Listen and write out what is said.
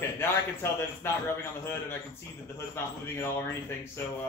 Okay, now I can tell that it's not rubbing on the hood, and I can see that the hood's not moving at all or anything. So